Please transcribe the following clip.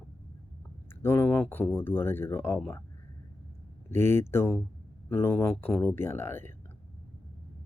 3လုံးပေါင်းခွန်ကိုသူကလည်းကျွန်တော်အောက်မှာ4 3နှလုံးပေါင်းခွန်လို့ပြန်လာတယ်။